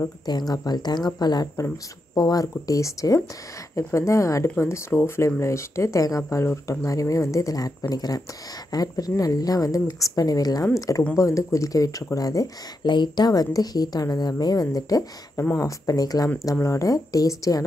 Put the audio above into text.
தேங்காய் பால் ஆட் பண்ணும்போது சூப்பராக இருக்கும் டேஸ்ட்டு. இப்போ வந்து அடுப்பு வந்து ஸ்லோ ஃப்ளேமில் வச்சுட்டு தேங்காய் பால் ஒரு டம்ளருமே வந்து இதில் ஆட் பண்ணிக்கிறேன். ஆட் பண்ணி நல்லா வந்து மிக்ஸ் பண்ணி விடலாம். ரொம்ப வந்து கொதிக்க விட்டுறக்கூடாது. லைட்டாக வந்து ஹீட் ஆனதுமே வந்துட்டு நம்ம ஆஃப் பண்ணிக்கலாம். நம்மளோட டேஸ்டியான.